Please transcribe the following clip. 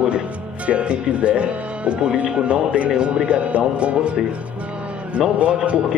Se assim fizer, o político não tem nenhuma obrigação com você. Não vote porque